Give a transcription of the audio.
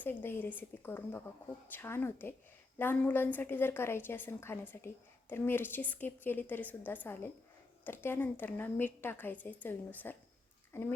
एकदा ही रेसिपी करून बघा, खूप छान होते. लहान मुलांसाठी जर करायची असेल खाण्यासाठी तर मिरची स्किप केली तरीसुद्धा चालेल. तर त्यानंतर ना मीठ टाकायचं आहे चवीनुसार आणि मीठ.